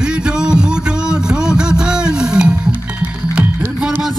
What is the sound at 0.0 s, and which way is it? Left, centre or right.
Music, centre.